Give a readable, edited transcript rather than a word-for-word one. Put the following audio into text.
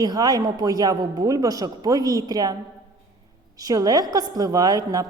Спостерігаємо появу бульбашок повітря, що легко спливають на